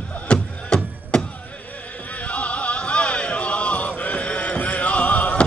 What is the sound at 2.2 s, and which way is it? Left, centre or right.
Music, left.